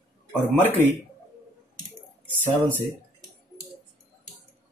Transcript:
और मरकरी 7 से।